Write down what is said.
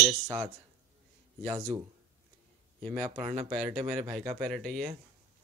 मेरे साथ याजू, ये मेरा पुराना पैरट है, मेरे भाई का पैरट है ये।